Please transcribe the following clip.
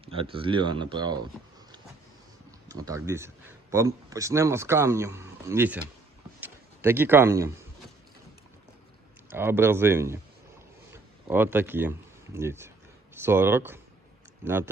Давайте зліва направо. Отак, дивіться. Почнемо з камню. Дивіться. Такі камні. Абразивні. Отакі. Дивіться. 40 на